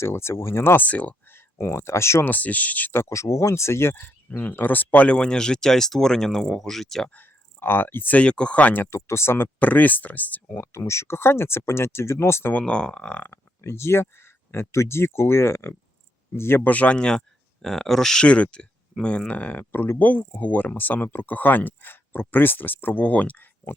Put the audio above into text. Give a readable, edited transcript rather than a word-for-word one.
Сила, це вогняна сила. От. А що у нас є ще також вогонь? Це є розпалювання життя і створення нового життя. І це є кохання, тобто саме пристрасть. От. Тому що кохання — це поняття відносне, воно є тоді, коли є бажання розширити. Ми не про любов говоримо, а саме про кохання, про пристрасть, про вогонь. От.